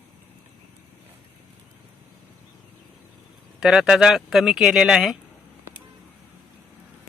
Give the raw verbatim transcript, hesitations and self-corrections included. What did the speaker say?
तर आता जाळ कमी केलेला आहे.